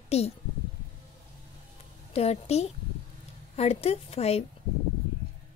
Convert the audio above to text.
30, அடுத்து 5.